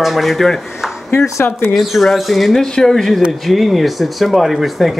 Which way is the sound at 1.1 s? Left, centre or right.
Left.